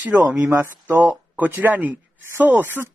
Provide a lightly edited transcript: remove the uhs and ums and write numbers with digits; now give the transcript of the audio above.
後ろを見ますと、こちらにソース。